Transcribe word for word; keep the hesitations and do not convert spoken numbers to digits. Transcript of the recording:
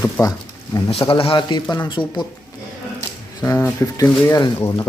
Ito pa. Oh, nasa kalahati pa ng supot. Sa fifteen riyal. Oh, naka